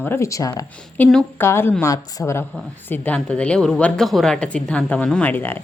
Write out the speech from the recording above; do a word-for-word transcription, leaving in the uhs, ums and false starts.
ಅವರ ವಿಚಾರ. ಇನ್ನು ಕಾರ್ಲ್ ಮಾರ್ಕ್ಸ್ ಅವರ ಸಿದ್ಧಾಂತದಲ್ಲಿ ಅವರು ವರ್ಗ ಹೋರಾಟ ಸಿದ್ಧಾಂತವನ್ನು ಮಾಡಿದ್ದಾರೆ.